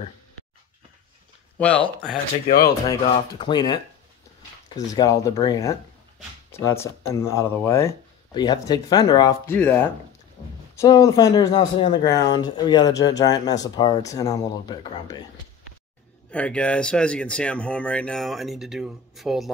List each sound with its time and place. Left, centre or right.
1.6 s speech: centre
2.4 s speech: left
2.9 s speech: centre
16.3 s speech: centre